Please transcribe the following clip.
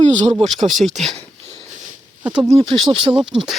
З горбочка все йти. А то б мені прийшло все лопнути.